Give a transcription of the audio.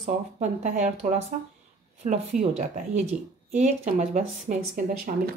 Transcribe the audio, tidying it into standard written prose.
Soft बनता है और थोड़ा सा फ्लफ़ी हो जाता है। ये जी 1 चम्मच बस मैं इसके अंदर शामिल।